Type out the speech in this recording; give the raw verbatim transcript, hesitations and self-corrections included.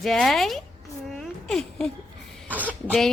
જય જય.